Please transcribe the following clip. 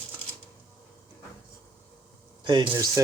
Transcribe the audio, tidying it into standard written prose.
Peynir.